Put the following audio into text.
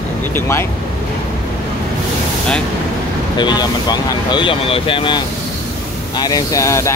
Cái chân máy. Đấy. Thì bây giờ mình vận hành thử cho mọi người xem nha. Ai đang.